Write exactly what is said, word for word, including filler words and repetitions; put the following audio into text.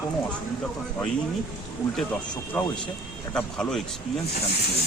কোনো অসুবিধা তো হয়ইনি, উল্টে দর্শকরাও এসে একটা ভালো এক্সপিরিয়েন্স এখান থেকে।